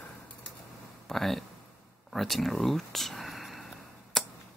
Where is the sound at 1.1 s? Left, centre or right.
Centre.